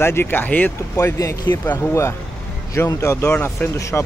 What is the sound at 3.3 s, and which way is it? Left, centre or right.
Speech, left.